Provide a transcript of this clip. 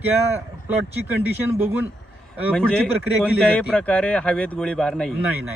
त्या प्लॉटची कंडिशन बघून पुढची म्हणजे प्रक्रिया केली कोणत्याही जाते. प्रकारे हवेत गोळीबार नाही. नाही.